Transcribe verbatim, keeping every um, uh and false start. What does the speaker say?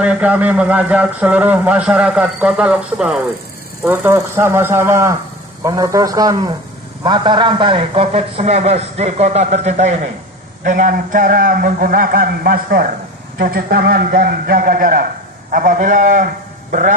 Kami mengajak seluruh masyarakat Kota Lhokseumawe untuk sama-sama memutuskan mata rantai covid sembilan belas di kota tercinta ini dengan cara menggunakan masker, cuci tangan, dan jaga jarak. Apabila berada